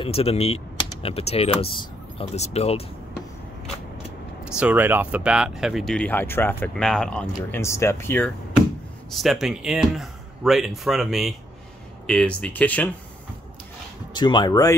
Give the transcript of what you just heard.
Into the meat and potatoes of this build. So right off the bat, heavy duty high traffic mat on your instep here. Stepping in, right in front of me is the kitchen. To my right,